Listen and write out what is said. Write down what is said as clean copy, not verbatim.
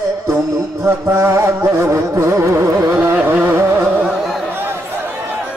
तुम खता करते रहो।